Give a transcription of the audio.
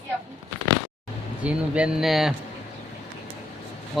જીનુબેન ને.